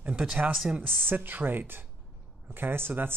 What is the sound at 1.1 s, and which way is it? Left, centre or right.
Speech, right.